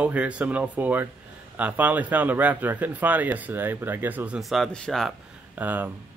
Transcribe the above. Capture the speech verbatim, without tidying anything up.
Here at Seminole Ford. I finally found the Raptor. I couldn't find it yesterday, but I guess it was inside the shop. Um,